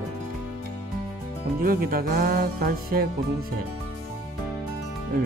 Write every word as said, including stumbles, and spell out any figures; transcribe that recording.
그럼 여기다가 갈색, 고동색을.